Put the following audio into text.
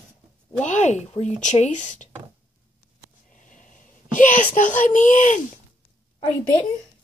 Why? Were you chased? Yes, now let me in! Are you bitten?